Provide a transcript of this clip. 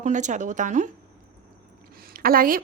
చదువుతాను. అలాగే.